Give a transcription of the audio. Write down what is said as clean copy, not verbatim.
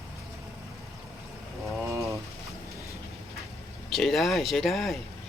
อ๋อ ใช้ได้ใช้ได้